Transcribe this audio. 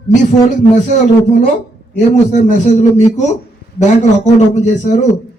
మీ ఫోన్కి మెసేజ్ రూపంలో ఏమొస్తాయి మెసేజ్లు, మీకు బ్యాంకులో అకౌంట్ ఓపెన్ చేశారు.